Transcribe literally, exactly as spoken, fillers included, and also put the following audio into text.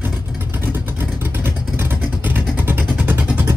(no speech)